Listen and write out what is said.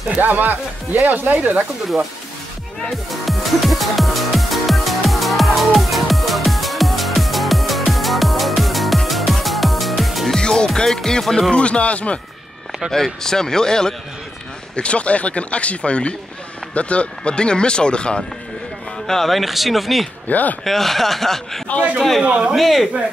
Ja, maar jij als leider, daar komt het door. Yo, kijk, een van de broers naast me. Hey, Sam, heel eerlijk. Ik zocht eigenlijk een actie van jullie. Dat er wat dingen mis zouden gaan. Ja, weinig gezien of niet? Ja. Ja. Altijd. Nee.